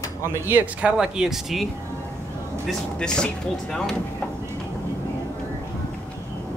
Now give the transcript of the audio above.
On the Cadillac EXT, this seat folds down.